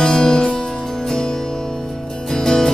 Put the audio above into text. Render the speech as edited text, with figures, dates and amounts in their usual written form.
(no speech)